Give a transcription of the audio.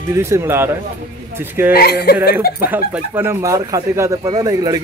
दीदी से मिला रहा है जिसके मेरा एक बचपन में मार खाते खाते पता ना एक लड़की।